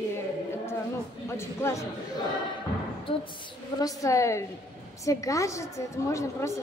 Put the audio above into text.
Это, ну, очень классно. Тут просто все гаджеты, это можно просто.